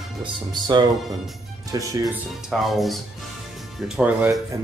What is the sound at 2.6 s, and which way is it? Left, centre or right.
Speech, centre.